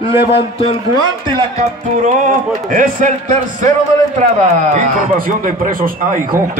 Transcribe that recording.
Levantó el guante y la capturó. Es el tercero de la entrada. Información de Presos AIJ.